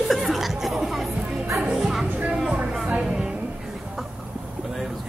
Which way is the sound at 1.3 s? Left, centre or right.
Centre.